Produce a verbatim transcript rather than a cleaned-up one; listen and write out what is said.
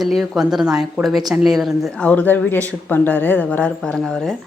லீவுக்கு வந்திருந்தான் என் கூடவே சென்னையிலேருந்து. அவர் தான் வீடியோ ஷூட் பண்ணுறாரு. இதை வராரு பாருங்கள் அவர்.